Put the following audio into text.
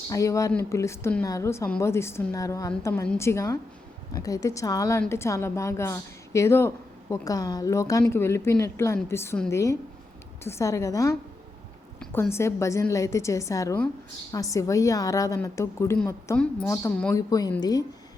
అయ్యవారిని పిలుస్తున్నారు, సంబోధిస్తున్నారు. అంత మంచిగా నాకైతే చాలా అంటే చాలా బాగా ఏదో ఒక లోకానికి వెళ్ళిపోయినట్లు అనిపిస్తుంది. చూసారు కదా, కొంతసేపు భజనలు అయితే చేశారు. ఆ శివయ్య ఆరాధనతో గుడి మొత్తం మోత మోగిపోయింది.